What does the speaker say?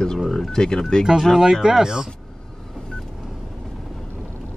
Because we're taking a big jump Because we're like this. down a hill.